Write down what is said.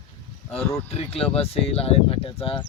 Rotary club असेल आळेफाट्याचा.